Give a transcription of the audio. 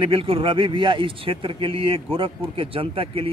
बिल्कुल रवि भैया इस क्षेत्र के लिए, गोरखपुर के जनता के लिए।